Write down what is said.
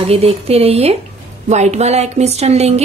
आगे देखते रहिए। व्हाइट वाला एक मिश्रण लेंगे।